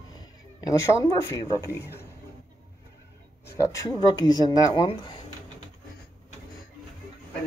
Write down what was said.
And a Sean Murphy rookie. It's got two rookies in that one.